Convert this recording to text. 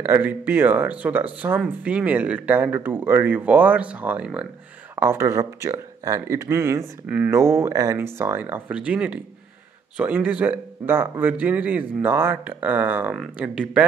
Repair, so that some female tend to reverse hymen after rupture, and it means no any sign of virginity. So in this way, the virginity is not depend.